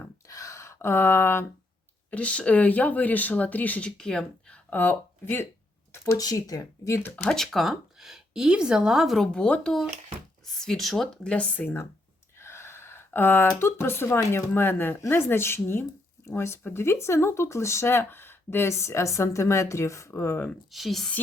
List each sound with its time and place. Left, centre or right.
0.3 s a sound: left
2.0 s speech: left
3.9 s speech: centre
4.7 s speech: left
6.1 s speech: left
7.3 s speech: centre
9.1 s a woman's voice: centre
11.6 s speech: left
12.4 s gasp: left
13.6 s speech: left
20.7 s a woman's voice: centre